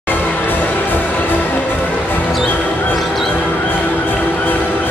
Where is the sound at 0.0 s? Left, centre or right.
Left.